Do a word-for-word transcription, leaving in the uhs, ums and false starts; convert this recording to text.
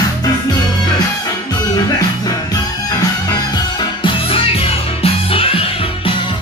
Just a little bit, a little nectar.